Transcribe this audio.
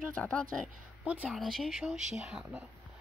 就找到这里，不找了，先休息好了。